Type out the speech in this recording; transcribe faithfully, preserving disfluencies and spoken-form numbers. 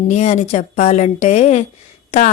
అని చెప్పాలంటే.